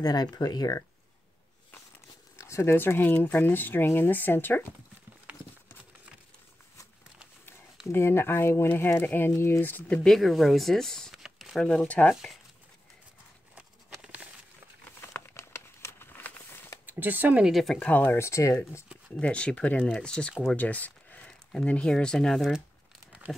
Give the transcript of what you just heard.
That I put here. So those are hanging from the string in the center. Then I went ahead and used the bigger roses for a little tuck. Just so many different colors that she put in there. It's just gorgeous. And then here's another, the